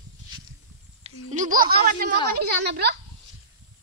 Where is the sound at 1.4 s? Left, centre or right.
Right.